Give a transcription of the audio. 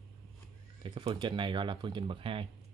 Thì cái phương trình này gọi là phương trình bậc 2.